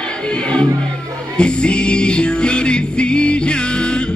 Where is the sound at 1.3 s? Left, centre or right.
Centre.